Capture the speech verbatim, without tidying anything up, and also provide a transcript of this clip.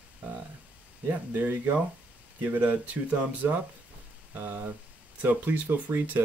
Uh, yeah, there you go. Give it a two thumbs up. Uh, so please feel free to.